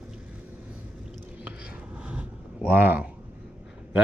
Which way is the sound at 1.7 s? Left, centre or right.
Right.